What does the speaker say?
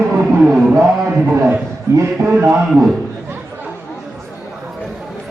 Raj brothers 8-4.